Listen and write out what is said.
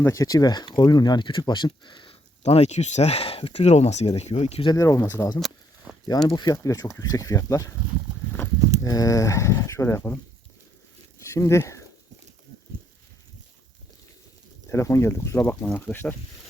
Keçi ve koyunun, yani küçük başın dana 200 ise 300 lira olması gerekiyor. 250 lira olması lazım. Yani bu fiyat bile çok yüksek fiyatlar. Şöyle yapalım. Şimdi telefon geldi. Kusura bakmayın arkadaşlar.